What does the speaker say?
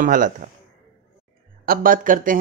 संभाला था। अब बात करते हैं।